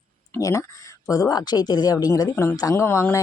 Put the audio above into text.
ஏன்னா பொதுவாக அக்ஷய திருதி அப்படிங்கிறது இப்போ நம்ம தங்கம் வாங்கினா.